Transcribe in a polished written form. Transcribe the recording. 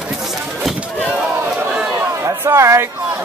That's all right.